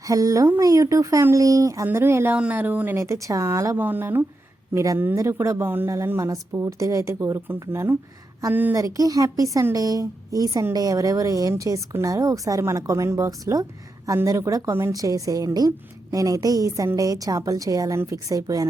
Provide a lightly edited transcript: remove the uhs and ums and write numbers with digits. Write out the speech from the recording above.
Hello my YouTube family, అందరూ ఎలా ఉన్నారు? నేనైతే చాలా బాగున్నాను. మీరందరూ కూడా బాగుండాలని మనస్ఫూర్తిగా అయితే కోరుకుంటున్నాను. అందరికీ హ్యాపీ సండే. ఈ సండే ఎవరెవరు ఏం చేసుకున్నారో ఒకసారి మన కామెంట్ బాక్స్లో అందరూ కూడా కామెంట్ చేసేయండి. నేనైతే ఈ సండే చేపలు చేయాలని ఫిక్స్ అయిపోయాను.